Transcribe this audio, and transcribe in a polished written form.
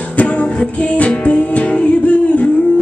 Complicated, baby.